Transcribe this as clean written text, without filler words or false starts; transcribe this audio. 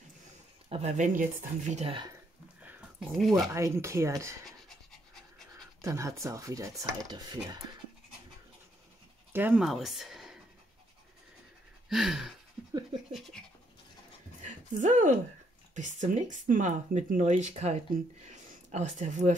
Aber wenn jetzt dann wieder Ruhe einkehrt, dann hat sie auch wieder Zeit dafür. Gell, Maus? So, bis zum nächsten Mal mit Neuigkeiten aus der